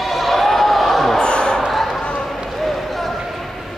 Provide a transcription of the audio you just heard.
よし。